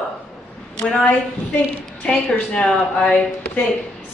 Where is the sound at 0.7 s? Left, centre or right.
Centre.